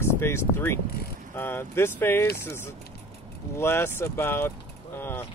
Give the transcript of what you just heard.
Phase 3. This phase is less about